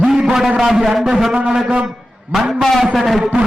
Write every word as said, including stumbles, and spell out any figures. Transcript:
G photography அன்பு சொந்தங்களுக்கும் மண்வாசனை.